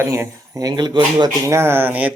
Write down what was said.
பாருங்க, எங்களுக்கு வந்து பார்த்தீங்கன்னா நேற்று.